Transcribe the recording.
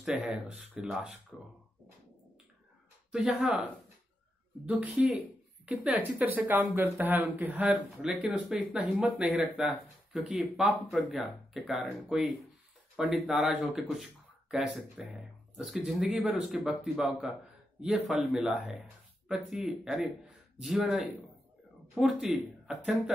हैं उसकी लाश को। तो यहाँ दुखी कितने अच्छी तरह से काम करता है उनके हर, लेकिन उसमें इतना हिम्मत नहीं रखता क्योंकि पाप प्रज्ञा के कारण कोई पंडित नाराज होकर कुछ कह सकते हैं। उसकी जिंदगी भर उसके भक्ति भाव का ये फल मिला है। प्रति यानी जीवन पूर्ति अत्यंत।